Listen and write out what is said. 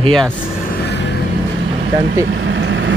Hias. Cantik.